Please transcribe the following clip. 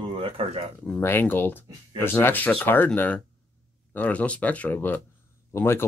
Ooh, that card got mangled. Yeah, there's an extra card in there. No, there's no Spectra, but La'Mical